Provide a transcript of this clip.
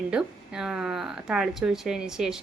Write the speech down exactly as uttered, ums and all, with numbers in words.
വീണ്ടും താളിച്ചൊഴിച്ചതിന് ശേഷം.